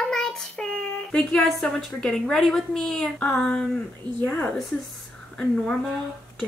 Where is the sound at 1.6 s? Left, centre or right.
Centre.